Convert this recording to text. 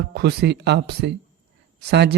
ખુશી આપશે. સાંજે.